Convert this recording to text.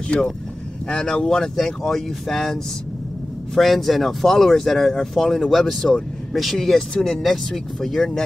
Show. And we want to thank all you fans, friends, and followers that are following the webisode. Make sure you guys tune in next week for your next.